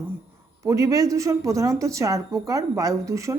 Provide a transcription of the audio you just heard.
পরিবেশ দূষণ প্রধানত চার প্রকার: বায়ু দূষণ।